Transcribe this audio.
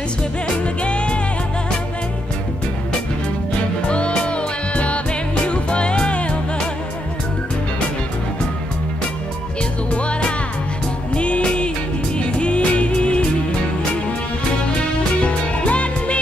Since we've been together, babe. Oh, and loving you forever is what I need. Let me.